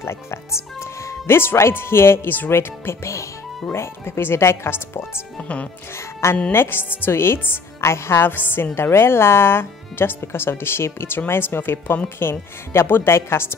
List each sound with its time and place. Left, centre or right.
0.0 s speech: left
5.4 s speech: left
6.5 s speech: left